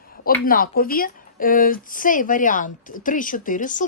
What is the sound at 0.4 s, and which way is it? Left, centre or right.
Speech, left.